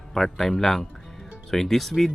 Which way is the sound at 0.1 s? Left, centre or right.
Centre.